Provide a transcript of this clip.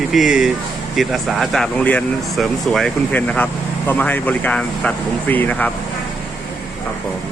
พี่ๆจิตอาสาจากโรงเรียนเสริมสวยคุณเพนนะครับ ก็มาให้บริการตัดผมฟรีนะครับ ครับผม